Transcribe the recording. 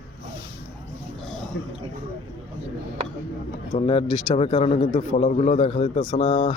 তো নেট ডিস্টার্বের কারণে কিন্তু ফলারগুলো দেখা যাইতেছে না।